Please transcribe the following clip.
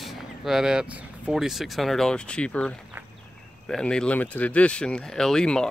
Right at $4,600 cheaper than the limited edition LE model.